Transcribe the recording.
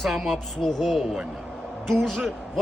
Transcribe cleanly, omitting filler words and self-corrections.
Самообслуговування. Дуже.